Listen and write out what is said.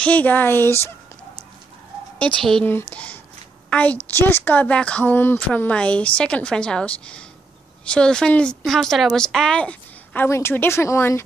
Hey guys, it's Haydyn. I just got back home from my second friend's house. So the friend's house that I was at, I went to a different one.